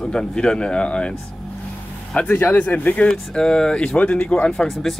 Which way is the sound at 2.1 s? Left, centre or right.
Left.